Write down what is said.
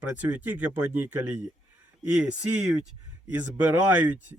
Працюють тільки по одній колії. І сіють, і збирають.